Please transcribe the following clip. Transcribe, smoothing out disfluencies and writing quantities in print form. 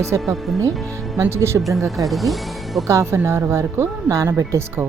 పెసరపప్పుని మంచిగా శుభ్రంగా కడిగి ఒక half an hour వరకు నానబెట్టేసుకోవాలి.